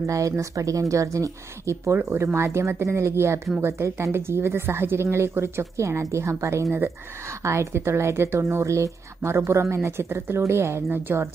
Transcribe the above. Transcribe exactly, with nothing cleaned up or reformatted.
ഉണ്ടായിരുന്നു സ്ഫടികം ജോർജിന്. ഇപ്പോൾ ഒരു മാധ്യമത്തിന് നൽകിയ അഭിമുഖത്തിൽ തന്റെ ജീവിത സാഹചര്യങ്ങളെക്കുറിച്ചൊക്കെയാണ് അദ്ദേഹം പറയുന്നത്. ആയിരത്തി തൊള്ളായിരത്തി തൊണ്ണൂറിലെ മറുപുറം എന്ന ചിത്രത്തിലൂടെയായിരുന്നു ജോർജ്.